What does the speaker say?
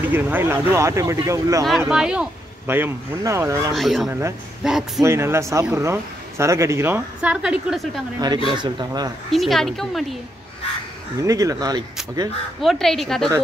அடிக்கிறேனா இல்லை அதுவும் ஆட்டோமேட்டிக்காக உள்ள ஆகுதா? பயம். பயம் ஒன்றும் ஆகாது, அதெல்லாம் ஒன்றும் பிரச்சனை இல்லை. போய் நல்லா சாப்பிட்றோம், சரக்கு அடிக்கிறோம். சரக்கு அடிக்க கூட சொல்லிட்டாங்க. அடிக்கூடாது சொல்லிட்டாங்களா? இன்னைக்கு அடிக்க மாட்டியே. இன்னைக்கு இல்லை, நாளைக்கு. Okay. Voter ID கதை.